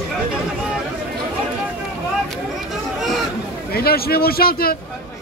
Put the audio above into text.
Beyler şurayı boşaltın.